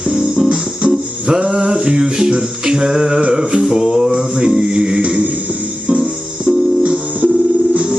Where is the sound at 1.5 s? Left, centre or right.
Right.